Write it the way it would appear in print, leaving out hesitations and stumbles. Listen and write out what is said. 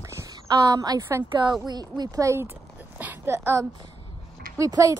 I think we played.